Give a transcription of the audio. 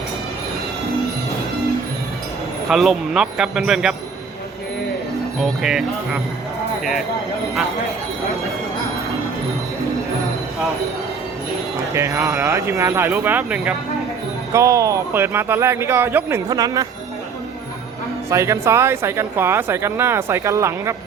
ถล่มน็อกครับเพื่อนๆครับ โอเคอ่ะโอเคอ่ะ โอเคเอาเดี๋ยวให้ทีมงานถ่ายรูปแป๊บหนึ่งครับ ก็เปิดมาตอนแรกนี่ก็ยกหนึ่งเท่านั้นนะ ใส่กันซ้าย ใส่กันขวา ใส่กันหน้า ใส่กันหลังครับ